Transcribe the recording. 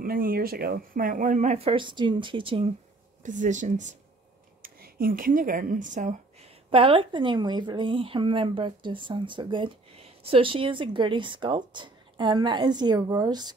Many years ago, one of my first student teaching positions in kindergarten. So, but I like the name Waverly. And Lenbrook just sounds so good. So she is a Gertie sculpt, and that is the Aurora.